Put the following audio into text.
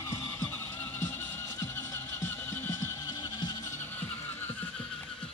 (no speech)